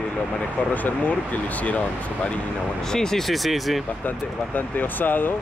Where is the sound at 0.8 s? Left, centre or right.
Left.